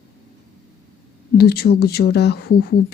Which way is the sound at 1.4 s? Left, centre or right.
Left.